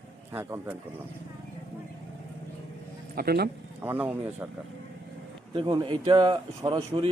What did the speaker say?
হ্যাঁ, কমপ্লেন করলাম। আপনার নাম? আমার নাম অমিয় সরকার। দেখুন, এটা সরাসরি।